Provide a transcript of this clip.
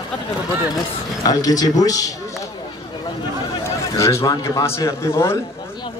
हल्की सी पुश रिजवान के पास है अपनी बॉल।